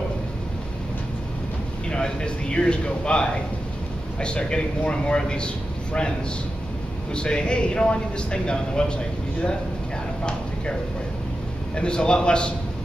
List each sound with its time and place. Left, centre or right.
1.9 s speech: centre
7.2 s speech: centre
11.7 s speech: centre